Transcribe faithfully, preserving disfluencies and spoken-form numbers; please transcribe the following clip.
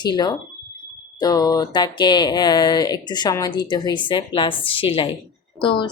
ছিল, তো তাকে একটু সময় দিতে হয়েছে, প্লাস সেলাই। তো।